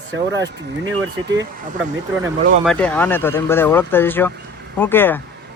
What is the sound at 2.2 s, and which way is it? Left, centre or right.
Speech, centre.